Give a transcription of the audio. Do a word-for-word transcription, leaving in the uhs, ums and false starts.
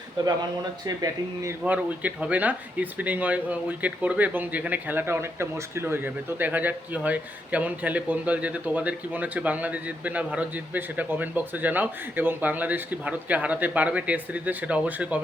তবে আমার মনে হচ্ছে ব্যাটিং নির্ভর উইকেট হবে না, স্পিনিং উইকেট করবে এবং যেখানে খেলাটা অনেকটা মুশকিল হয়ে যাবে। তো দেখা যাক কী হয়, কেমন খেলে, কোন দল যেতে। তোমাদের কি মনে হচ্ছে, বাংলাদেশ জিতবে না ভারত জিতবে, সেটা কমেন্ট বক্সে জানাও। এবং বাংলাদেশ কি ভারতকে হারাতে পারবে টেস্ট সিরিজে, সেটা অবশ্যই কমেন্ট।